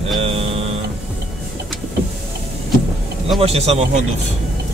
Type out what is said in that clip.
No właśnie samochodów.